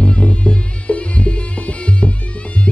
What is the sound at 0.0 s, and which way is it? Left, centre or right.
Music, left.